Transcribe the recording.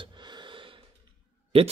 It